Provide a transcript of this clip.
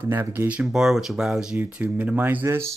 The navigation bar, which allows you to minimize this.